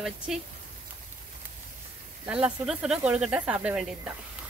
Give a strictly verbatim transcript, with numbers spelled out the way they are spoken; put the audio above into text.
வச்சு நல்லா சுட சுட கொழுக்கட்டை சாப்பிட வேண்டியதுதான்.